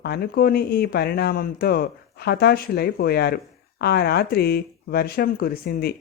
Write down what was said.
అనుకోని ఈ పరిణామంతో హతాశులైపోయారు. ఆ రాత్రి వర్షం కురిసింది.